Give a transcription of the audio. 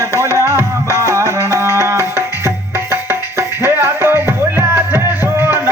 ખોલ્યા બારણા. હે આ તો બોલ્યા છે.